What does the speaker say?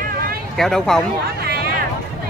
Kẹo đậu phộng.